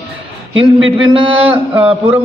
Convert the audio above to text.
In between पूरा।